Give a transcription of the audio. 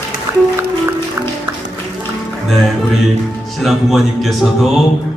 네, 우리 신랑 부모님께서도.